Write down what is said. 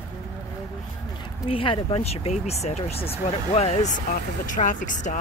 We had a bunch of babysitters is what it was, off of a traffic stop.